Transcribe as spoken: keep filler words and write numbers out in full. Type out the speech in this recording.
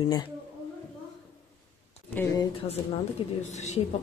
Evet, hazırlandık, gidiyoruz. Şey.